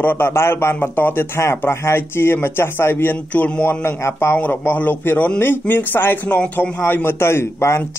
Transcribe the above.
រដ្ឋដដែលបានបន្តទៀតថា ប្រហែលជាម្ចាស់សង្វៀនជួលមាន់និងអាប៉ោងរបស់លោកភិរុននេះមានខ្សែខ្នងធំហើយមើលទៅបាន។